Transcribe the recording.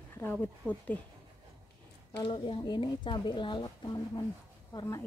Rawit putih. Kalau yang ini cabai lalap teman-teman, warna.